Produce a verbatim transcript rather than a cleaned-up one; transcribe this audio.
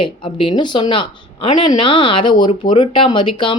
அப்படின்னு சொன்னான். ஆனால் நான் அதை ஒரு பொருட்டாக மதிக்காம.